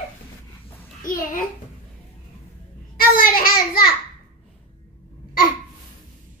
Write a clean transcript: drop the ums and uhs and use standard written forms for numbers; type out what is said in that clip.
Yeah. I want to hands up.